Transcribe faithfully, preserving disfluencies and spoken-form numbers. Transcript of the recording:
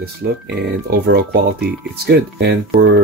This look and overall quality, it's good. And for